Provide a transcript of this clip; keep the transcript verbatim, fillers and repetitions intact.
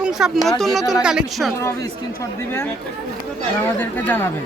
সব নতুন নতুন কালেকশন। সুন্দরভাবে স্ক্রিনশট দিবেন আর আমাদেরকে জানাবেন।